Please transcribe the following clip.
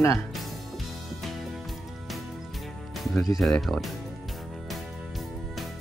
No sé si se deja otra.